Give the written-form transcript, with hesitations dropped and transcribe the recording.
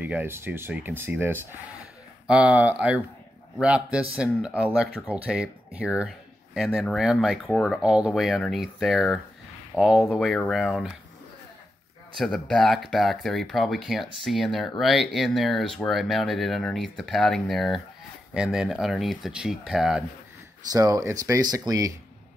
You guys too, so you can see this. I wrapped this in electrical tape here and then ran my cord all the way underneath there, all the way around to the back there. You probably can't see in there. Right in there is where I mounted it underneath the padding there and then underneath the cheek pad. So it's basically